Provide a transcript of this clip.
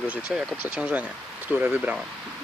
Życia jako przeciążenie, które wybrałam.